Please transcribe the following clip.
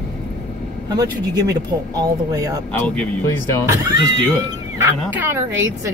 How much would you give me to pull all the way up? I will give you. Please don't. Just do it. Why not? Connor hates it.